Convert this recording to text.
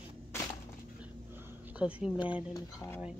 Because he mad in the car right